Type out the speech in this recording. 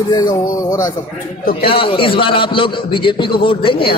हो रहा है सब कुछ। तो क्या इस बार आप लोग बीजेपी को वोट देंगे?